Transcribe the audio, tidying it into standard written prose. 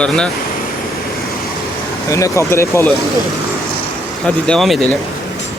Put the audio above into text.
Öne kaldır hep halı. Hadi devam edelim.